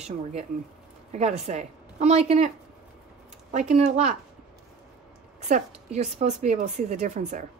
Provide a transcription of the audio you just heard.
We're getting. I gotta say, I'm liking it. Liking it a lot. Except you're supposed to be able to see the difference there.